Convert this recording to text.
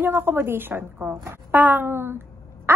Yung accommodation ko. Pang